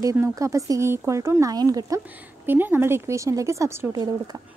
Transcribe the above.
ചെയ്ത് നോക്കുക. അപ്പോൾ C equal to 9 കിട്ടും. പിന്നെ നമ്മുടെ ഇക്വേഷനിലേക്ക് സബ്സ്റ്റിറ്റ്യൂട്ട് ചെയ്ത് കൊടുക്കാം.